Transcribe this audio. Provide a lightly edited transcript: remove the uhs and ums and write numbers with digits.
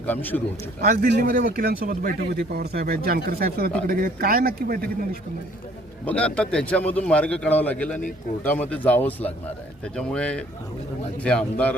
काम शुरू हो चुका है. आज दिल्लीमध्ये वकिलांसोबत बैठक होती, पवार साहेब आहेत, जानकर साहेब सुद्धा तिकडे गेले. काय नक्की बैठकीत निष्पन्न झालं? बघा, आता त्याच्यामधून मार्ग काढावा लागेल आणि कोर्टामध्ये जावंच लागणार आहे. त्याच्यामुळे जे आमदार.